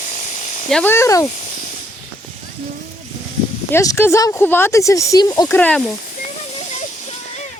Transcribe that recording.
Я виграв. Я ж казав ховатися всім окремо.